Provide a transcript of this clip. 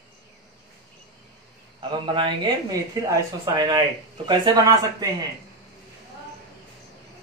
अब हम बनाएंगे मेथिल आइसोसाइनाइड। तो कैसे बना सकते हैं?